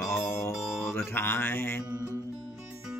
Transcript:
All the time.